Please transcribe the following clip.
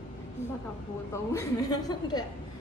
ဘက်ကဟိုသုံးတဲ့။